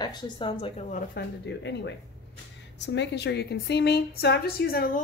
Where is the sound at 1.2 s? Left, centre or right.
Left.